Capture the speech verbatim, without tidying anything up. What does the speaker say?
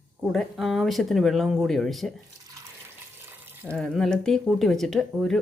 കൂടെ ആവശ്യത്തിന് വെള്ളവും കൂടി ഒഴിച്ച് നല്ല തീ കൂട്ടി വെച്ചിട്ട് ഒരു.